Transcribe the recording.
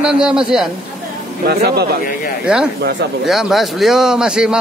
Saya Mas Ian. Bahas apa, Pak? Ya? Bahas apa, Pak? Ya, bahas beliau masih mau.